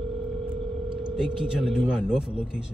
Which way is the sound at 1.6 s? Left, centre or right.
Centre.